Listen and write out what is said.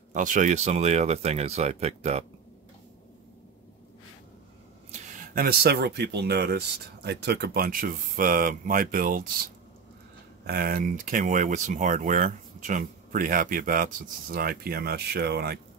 I'll show you some of the other things I picked up. And as several people noticed, I took a bunch of my builds and came away with some hardware, which I'm pretty happy about since it's an IPMS show and I